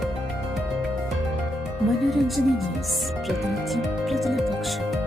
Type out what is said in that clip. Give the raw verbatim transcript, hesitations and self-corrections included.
మనోరంజని న్యూస్, ప్రతినిత్యం ప్రజల పక్షం.